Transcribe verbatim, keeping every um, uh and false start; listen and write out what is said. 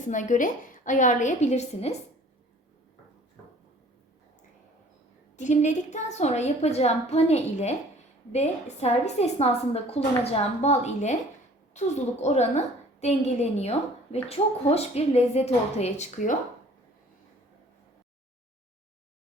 Göre ayarlayabilirsiniz. Dilimledikten sonra yapacağım pane ile ve servis esnasında kullanacağım bal ile tuzluluk oranı dengeleniyor ve çok hoş bir lezzet ortaya çıkıyor.